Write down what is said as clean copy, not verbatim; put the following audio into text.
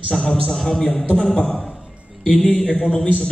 Saham-saham yang tenang Pak, ini ekonomi sedang.